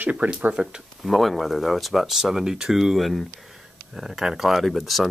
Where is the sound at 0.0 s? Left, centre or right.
Right.